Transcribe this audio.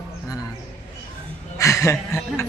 ಹಾಂ.